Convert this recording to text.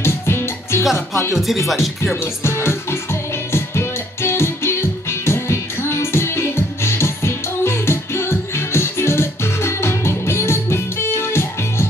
You gotta pop your titties like Shakira, but listen to her.